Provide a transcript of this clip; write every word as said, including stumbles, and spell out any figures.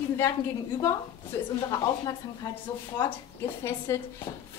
Diesen Werken gegenüber, so ist unsere Aufmerksamkeit sofort gefesselt.